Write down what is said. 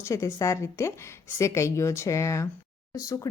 છે તે સારી રીતે શેકાઈ ગયો છે. સુખડી.